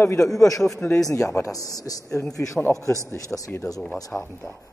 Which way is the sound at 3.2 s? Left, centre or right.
Left.